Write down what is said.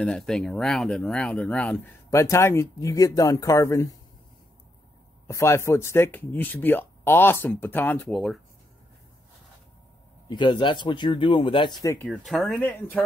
That thing around and around and around. By the time you get done carving a 5-foot stick, you should be an awesome baton twirler. Because that's what you're doing with that stick. You're turning it and turning.